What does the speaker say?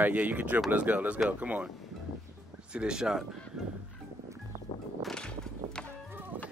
All right, yeah, you can dribble. Let's go. Let's go. Come on. See this shot.